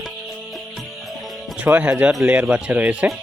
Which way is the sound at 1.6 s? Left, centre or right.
Centre.